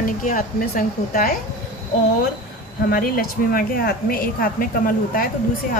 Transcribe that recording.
के हाथ में शंख होता है और हमारी लक्ष्मी माँ के हाथ में एक हाथ में कमल होता है तो दूसरे हाथ।